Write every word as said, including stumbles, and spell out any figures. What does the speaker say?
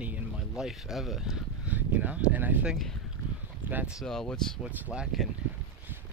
In my life ever, you know? And I think that's uh, what's what's lacking.